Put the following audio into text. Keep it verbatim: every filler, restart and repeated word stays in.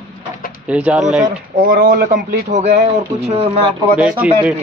तो sir overall complete हो गया है। और कुछ मैं आपको बताता हूँ, बैटरी।